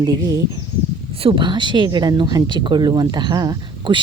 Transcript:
ಶುಭಾಶಯಗಳನ್ನು ಹಂಚಿಕೊಳ್ಳುವಂತಹ ಖುಷಿ.